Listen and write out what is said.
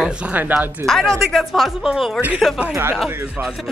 We'll find out today. I don't think that's possible, but we're going to find out. I don't think it's possible.